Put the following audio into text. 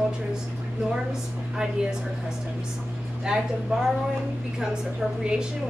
Culture's norms, ideas, or customs. The act of borrowing becomes appropriation.